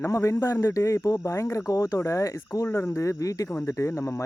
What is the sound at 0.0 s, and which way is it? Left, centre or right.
Speech, left.